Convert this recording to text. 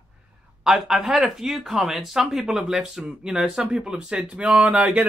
I've had a few comments. Some people have left some, you know, some people have said to me, oh no, get